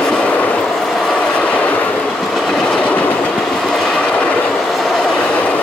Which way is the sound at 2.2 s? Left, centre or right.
Centre.